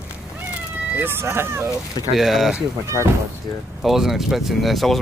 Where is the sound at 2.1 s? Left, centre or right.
Centre.